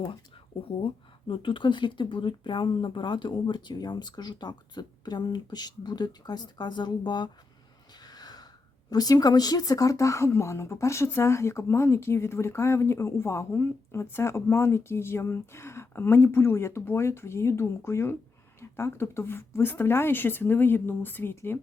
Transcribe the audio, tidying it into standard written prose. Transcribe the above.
Ого, ну тут конфлікти будуть прям набирати обертів, я вам скажу так. Це прям буде якась така заруба. Бо сімка мечів — це карта обману. По-перше, це як обман, який відволікає увагу. Це обман, який маніпулює тобою, твоєю думкою. Так? Тобто виставляє щось в невигідному світлі.